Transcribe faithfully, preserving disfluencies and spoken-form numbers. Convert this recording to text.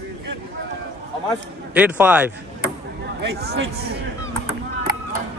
How much? Eight five. Eight six.